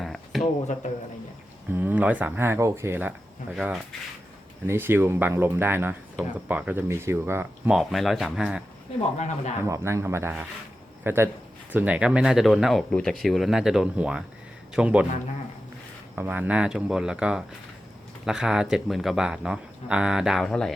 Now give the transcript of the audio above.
โซ่สเตอร์อะไรเงี้ย 135ก็โอเคละ แล้วก็ อันนี้ชิลบังลมได้เนาะทรงสปอร์ตก็จะมีชิลก็หมอบไหม135 ไม่บอกนั่งธรรมดา ไม่หมอบนั่งธรรมดา ก็จะส่วนใหญ่ก็ไม่น่าจะโดนหน้าอกดูจากชิลแล้วน่าจะโดนหัวช่วงบน ประมาณหน้า ประมาณหน้าช่วงบนแล้วก็ราคา70,000กว่าบาทเนาะดาวเท่าไหร่